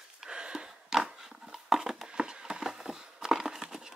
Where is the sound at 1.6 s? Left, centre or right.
Centre.